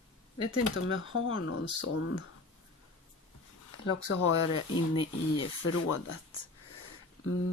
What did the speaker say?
Jag vet inte om jag har någon sån. Eller också har jag det inne i förrådet.